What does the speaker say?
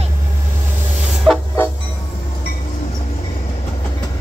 (no speech)